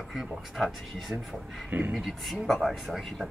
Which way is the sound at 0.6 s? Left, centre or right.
Centre.